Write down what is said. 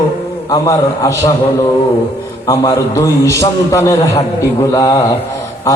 আমার আশা হলো আমার দুই সন্তানের হাড্ডিগুলা।